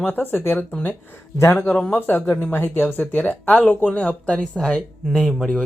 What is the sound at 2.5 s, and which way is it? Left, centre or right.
Speech, left.